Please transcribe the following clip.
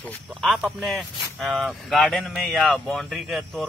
तो आप अपने गार्डन में या बाउंड्री के तौर।